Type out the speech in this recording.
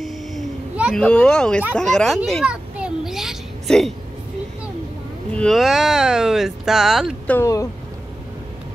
Wow, está grande. Iba a temblar. Sí. Sí, temblando. Wow, está alto.